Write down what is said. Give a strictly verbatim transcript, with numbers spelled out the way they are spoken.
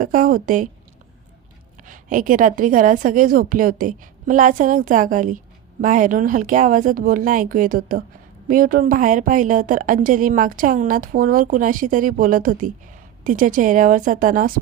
का होते? एके रात्री घरात सगळे झोपले होते. मला अचानक जाग आली. बाहेरून हलक्या आवाजात बोलणं ऐकू येत होतं. मी उठून बाहेर पाहिलं तर अंजली मागच्या अंगणात फोनवर कुणाशी तरी बोलत होती. तिच्या चेहऱ्यावरचा तणाव.